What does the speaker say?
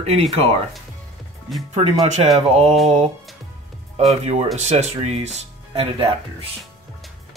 Any car, you pretty much have all of your accessories and adapters.